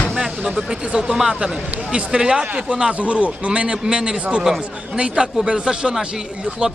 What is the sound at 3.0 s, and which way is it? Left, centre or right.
A man's voice, right.